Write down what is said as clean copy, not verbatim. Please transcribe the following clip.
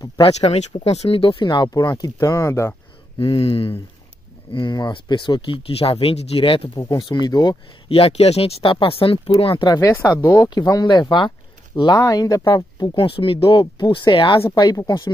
Praticamente para o consumidor final, por uma quitanda, uma pessoa que já vende direto para o consumidor. E aqui a gente está passando por um atravessador que vamos levar lá ainda para o consumidor, para o Ceasa, para ir para o consumidor.